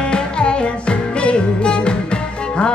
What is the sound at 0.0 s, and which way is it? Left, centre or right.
Music, left.